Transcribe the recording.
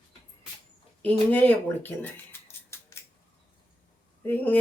ഇങ്ങനെയാണ് പൊളിക്കുന്നത്. ഇങ്ങനെ.